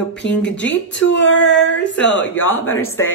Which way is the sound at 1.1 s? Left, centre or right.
Left.